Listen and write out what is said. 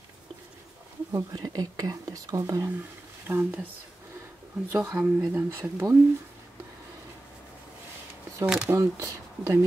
Obere Ecke des oberen Randes. Und so haben wir dann verbunden. So, und damit